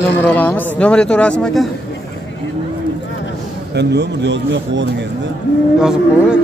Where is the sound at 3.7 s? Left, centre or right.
Right.